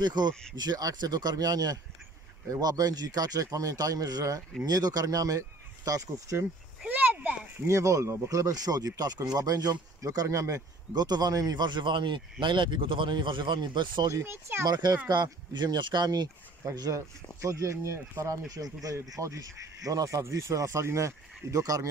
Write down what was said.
Dzisiaj akcja dokarmianie łabędzi i kaczek. Pamiętajmy, że nie dokarmiamy ptaszków czym? Chlebem. Nie wolno, bo chlebek szkodzi ptaszkom i łabędziom. Dokarmiamy gotowanymi warzywami, najlepiej gotowanymi warzywami bez soli, marchewka i ziemniaczkami. Także codziennie staramy się tutaj chodzić do nas nad Wisłę, na Salinę i dokarmiać.